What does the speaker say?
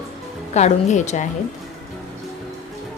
काढून घ्यायच्या आहेत.